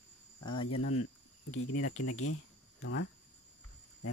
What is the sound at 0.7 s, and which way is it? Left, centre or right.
Speech, left.